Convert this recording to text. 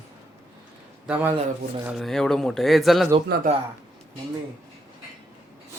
धमाल झालं पूर्ण घालून एवढं मोठं. ए चल ना, झोप ना आता मम्मी.